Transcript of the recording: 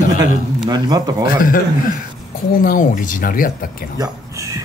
何マットか分からへん。コーナンオリジナルやったっけな。いや。